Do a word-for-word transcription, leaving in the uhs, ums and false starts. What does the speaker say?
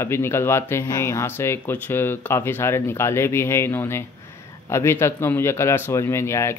अभी निकलवाते हैं यहाँ से, कुछ काफ़ी सारे निकाले भी हैं इन्होंने। अभी तक तो मुझे कलर समझ में नहीं आया।